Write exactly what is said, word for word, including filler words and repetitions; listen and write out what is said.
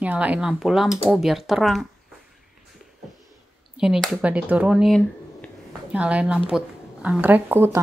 Nyalain lampu-lampu biar terang. Ini juga diturunin. Nyalain lampu anggrekku.